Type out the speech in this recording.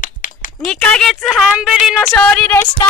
2ヶ月半ぶりの勝利でした。